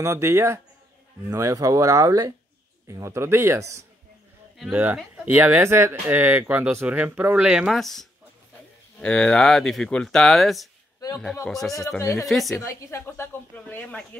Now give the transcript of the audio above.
Unos días no es favorable en otros días, ¿verdad? Y a veces cuando surgen problemas, ¿verdad? Dificultades, las cosas están bien difíciles. No hay que irse a acostar con problemas, hay que